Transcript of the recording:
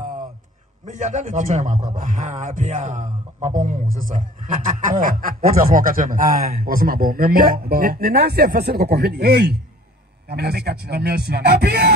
Meyada ne tu. Atwɛn ma akɔ aba. Aha, pia. Mabɔ ho sisa. Wote asɛm a ɔka kyerɛ me? Wɔsɛ mabɔ. Memmɔ ɔba. Ne nan sɛ ɛfɛ sɛ kɔkɔhwe deɛ. Ei. Na me ahyira no. Apia.